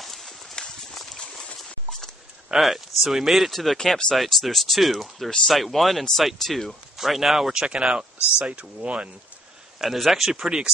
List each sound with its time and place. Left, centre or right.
0.0 s horse: centre
2.5 s speech: centre
3.7 s speech: centre
7.0 s speech: centre
7.5 s speech: right
9.8 s speech: centre